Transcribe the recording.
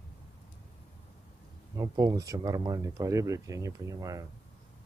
Ну, полностью нормальный поребрик, я не понимаю.